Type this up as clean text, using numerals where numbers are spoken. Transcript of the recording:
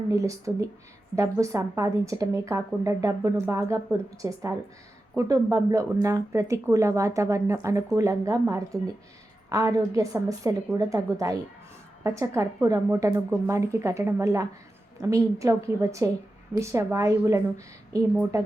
నిలుస్తుంది. డబ్బు సంపాదించటమే కాకుండా డబ్బును బాగా పొదుపు చేస్తారు. కుటుంబంలో ఉన్న ప్రతికూల వాతావరణం అనుకూలంగా మారుతుంది. ఆరోగ్య సమస్యలు కూడా తగ్గుతాయి. పచ్చకర్పూర మూటను గుమ్మానికి కట్టడం వల్ల మీ ఇంట్లోకి వచ్చే విష వాయువులను ఈ మూట.